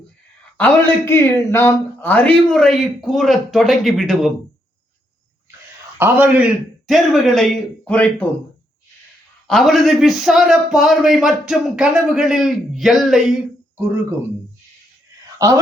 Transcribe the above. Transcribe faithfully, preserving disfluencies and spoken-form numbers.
அவர்களுக்கு நாம் அறிவுரை கூறத் தொடங்கி விடுவோம். அவர்கள் தேர்வுகளை குறைப்போம். அவரது விசால பார்வை மற்றும் கனவுகளில் எல்லை குறுகும்.